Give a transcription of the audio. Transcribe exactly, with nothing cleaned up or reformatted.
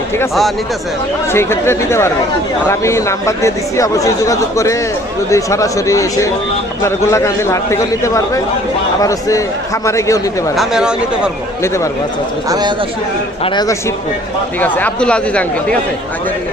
ঠিক আছে? হ্যাঁ, নিতেছে। সেই ক্ষেত্রে নিতে পারবে। আর আমি নাম্বার দিয়ে দিচ্ছি, অবশ্যই যোগাযোগ করে যদি সরাসরি এসে আপনার গোলাকান্দিল হাট থেকেও নিতে পারবে, আবার হচ্ছে খামারে গিয়েও নিতে পারবে। খামেরাও নিতে পারবো। নিতে পারবো। আচ্ছা আচ্ছা, বুঝতে পারছি। আড়াই হাজার শিবপুর। আড়াই হাজার শিবপুর, ঠিক আছে। আব্দুল আজিজ আঙ্কেল, ঠিক আছে। আচ্ছা, ঠিক আছে।